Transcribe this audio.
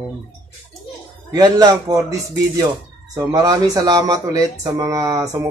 Yan lang for this video. So maraming salamat ulit sa mga